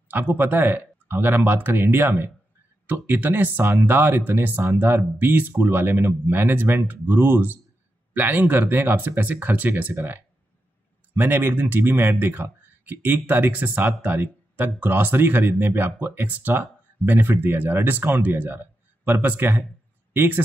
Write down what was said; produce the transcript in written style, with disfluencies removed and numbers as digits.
आपको पता है, अगर हम बात करें इंडिया में, तो इतने शानदार, इतने शानदार बी स्कूल वाले मैंने मैनेजमेंट गुरुज प्लानिंग करते हैं कि आपसे पैसे खर्चे कैसे कराएं। मैंने अभी एक दिन टीवी में ऐड देखा कि 1 तारीख से 7 तारीख तक ग्रॉसरी खरीदने पे आपको एक्स्ट्रा बेनिफिट दिया जा रहा है, डिस्काउंट दिया जा रहा है। पर्पस क्या है? 1 से